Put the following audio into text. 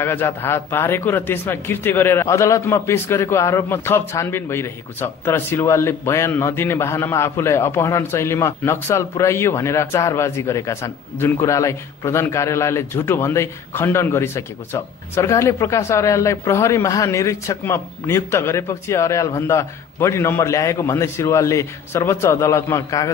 कागजात हात पारेको र त्यसमा कृत्य गरेर अदालतमा पेश गरेको आरोपमा थप छानबिन भइरहेको छ। तर सिलवालले बयान नदिने बहानामा आफूलाई अपहरण शैलीमा नक्सल पुर्याइयो भनेर चारबाजी गरेका छन्, जुन कुरालाई प्रधान कार्यालयले झुटो भन्दै खण्डन गरिसकेको छ। सरकारले प्रकाश अर्याललाई प्रहरी महानिरीक्षकमा नियुक्त गरेपछि अर्याल भन्दा बढी नम्बर ल्याएको भन्दै सिलवालले सर्वोच्च अदालतमा कागज।